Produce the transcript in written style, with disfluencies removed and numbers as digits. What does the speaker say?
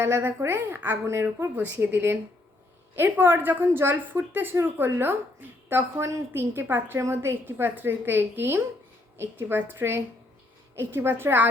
আলাদা করে আগুনের উপর বসিয়ে দিলেন। এরপর যখন জল ফুটতে শুরু করলো, তখন তিনটে পাত্রের মধ্যে একটি পাত্রেতে ডিম, একটি পাত্রে।